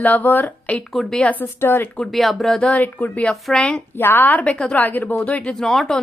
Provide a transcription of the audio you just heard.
Lover, it could be a sister, it could be a brother, it could be a friend, ಯಾರು ಬೇಕಾದ್ರೂ ಆಗಿರ್ಬೋದು. It is not.